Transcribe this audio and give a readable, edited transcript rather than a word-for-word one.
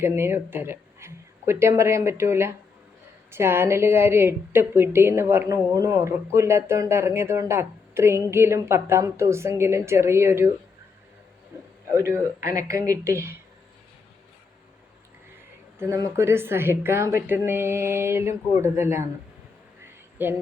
ഉത്തരം. കുറ്റം പറയാൻ പറ്റൂല. ചാനലുകാർ എട്ട് പിടിയെന്ന് പറഞ്ഞ് ഊണും ഉറക്കമില്ലാത്തതുകൊണ്ട് ഇറങ്ങിയതുകൊണ്ട് അത്രയെങ്കിലും 10-ാമത്തെ ദിവസമെങ്കിലും ചെറിയൊരു അനക്കം കിട്ടി. ഇത് നമുക്കൊരു സഹിക്കാൻ പറ്റുന്നേലും കൂടുതലാണ്.